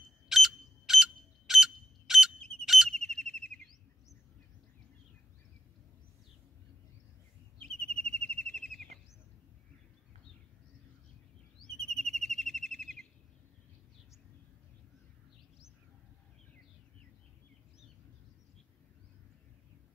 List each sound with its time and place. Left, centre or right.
0.3 s fire alarm: centre
2.9 s bird: centre
7.6 s bird vocalization: centre
11.6 s bird vocalization: centre